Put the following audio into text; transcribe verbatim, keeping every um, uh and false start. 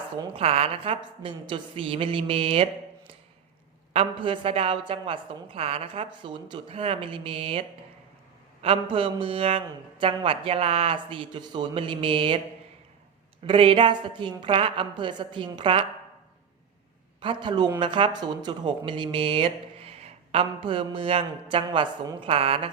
สงขลานะครับ หนึ่งจุดสี่ มิลลิเมตร อำเภอสะเดาจังหวัดสงขลานะครับ ศูนย์จุดห้า มิลลิเมตร อำเภอเมืองจังหวัดยะลา สี่จุดศูนย์ มิลลิเมตร เรดาร์สทิงพระอำเภอสทิงพระ พัทลุงนะครับ ศูนย์จุดหก มิลลิเมตร อำเภอเมืองจังหวัดสงขลานะ